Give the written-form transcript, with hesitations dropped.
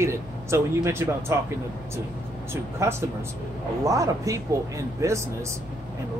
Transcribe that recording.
So when you mentioned about talking to customers, a lot of people in business and